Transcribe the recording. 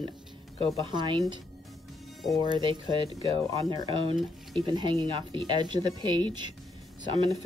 Go behind, or they could go on their own, even hanging off the edge of the page. So I'm going to